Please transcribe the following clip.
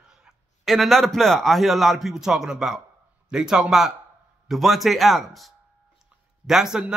And another player I hear a lot of people talking about. They talking about Davante Adams. That's another.